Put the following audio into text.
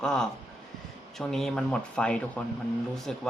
ก็ ช่วงนี้มันหมดไฟทุกคนมันรู้สึกว่า